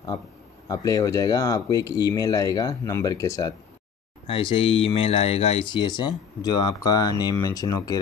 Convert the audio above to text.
आप अप्लाई हो जाएगा। आपको एक ईमेल आएगा नंबर के साथ, ऐसे ही ईमेल आएगा ICA से, जो आपका नेम मेंशन होके।